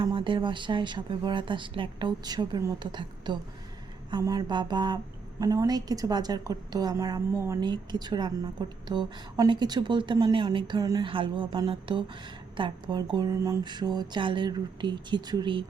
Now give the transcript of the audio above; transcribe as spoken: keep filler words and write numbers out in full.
আমাদের বাসায় শবে বরাত আসলে একটা উৎসবের মতো থাকতো। আমার বাবা মানে অনেক কিছু বাজার করতো, আমার আম্মু অনেক কিছু রান্না করতো। অনেক কিছু বলতে মানে অনেক ধরনের হালুয়া বানাতো, তারপর গরুর মাংস, চালের রুটি, খিচুড়ি।